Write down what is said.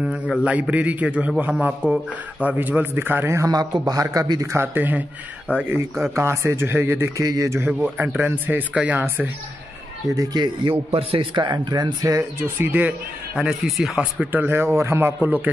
Library के जो है वो हम आपको विजुअल्स दिखा रहे हैं। हम आपको बाहर का भी दिखाते हैं कहाँ से जो है। ये देखिए, ये जो है वो एंट्रेंस है इसका, यहाँ से ये देखिए, ये ऊपर से इसका एंट्रेंस है जो सीधे NHPC hospital है। और हम आपको लोकेशन।